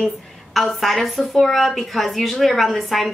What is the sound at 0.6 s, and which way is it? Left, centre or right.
A woman's voice, centre.